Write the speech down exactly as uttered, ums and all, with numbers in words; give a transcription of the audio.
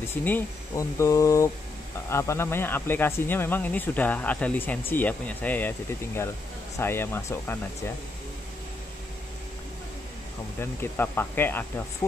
Di sini untuk apa namanya aplikasinya memang ini sudah ada lisensi ya punya saya ya, jadi tinggal saya masukkan aja. Kemudian kita pakai ada full.